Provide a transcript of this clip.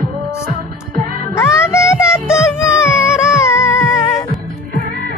Amin na tengeran.